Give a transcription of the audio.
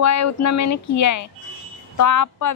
हुआ है उतना मैंने किया है। तो आप।